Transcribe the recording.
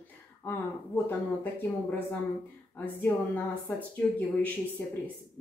Вот оно таким образом сделано с отстегивающейся.